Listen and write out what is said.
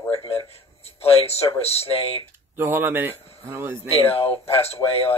Rickman playing Severus Snape. So hold on a minute. I don't know his name. You know, passed away.